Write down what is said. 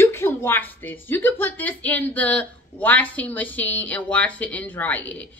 You can wash this. You can put this in the washing machine and wash it and dry it.